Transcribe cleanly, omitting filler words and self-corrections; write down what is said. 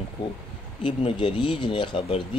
को इब्न जरीज ने ख़बर दी।